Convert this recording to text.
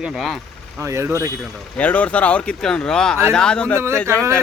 ಹಾಂ, 2.5 ಕಿತ್ಕೊಂಡ್ರು. 2,500 ಅವ್ರು ಕಿತ್ಕೊಂಡ್ರು. ಅದಾದೊಂದು 10 ಹೆಜ್ಜೆ.